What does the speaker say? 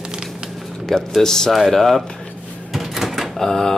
Got this side up.